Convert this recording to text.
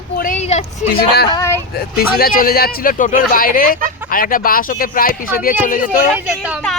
পড়েই যাচ্ছি। তিসিদা চলে যাচ্ছিল টোটোর বাইরে, আর একটা বাস ওকে প্রায় পিছিয়ে দিয়ে চলে যেত। যেতাম।